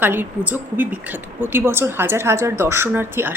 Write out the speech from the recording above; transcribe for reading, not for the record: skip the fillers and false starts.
কালীর পুজো খুবই বিখ্যাত। প্রতি বছর হাজার হাজার দর্শনার্থী।